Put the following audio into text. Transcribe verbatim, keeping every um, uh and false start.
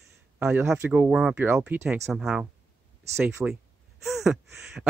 Uh, you'll have to go warm up your L P tank somehow, safely.